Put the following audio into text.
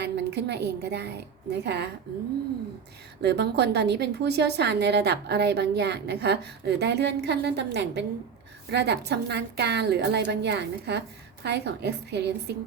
มันขึ้นมาเองก็ได้นะคะ หรือบางคนตอนนี้เป็นผู้เชี่ยวชาญในระดับอะไรบางอย่างนะคะ หรือได้เลื่อนขั้นเลื่อนตำแหน่งเป็นระดับชำนาญการหรืออะไรบางอย่างนะคะไพ่ของ experiencing.